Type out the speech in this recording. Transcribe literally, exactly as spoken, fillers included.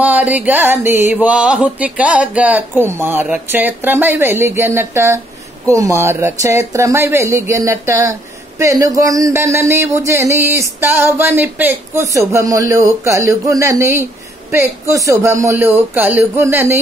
కుమారిగా నీవాహుతి కాగా కుమార క్షేత్రమై వెలిగెనట, కుమార క్షేత్రమై వెలిగెనట. పెనుగొండన నీవు జనియిస్తావని పెక్కు శుభములు కలుగునని, పెక్కు శుభములు కలుగునని.